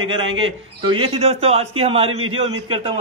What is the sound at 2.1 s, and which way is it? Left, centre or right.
Speech, right.